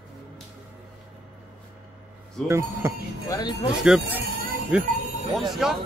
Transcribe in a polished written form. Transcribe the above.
So. Was gibt's? Wie?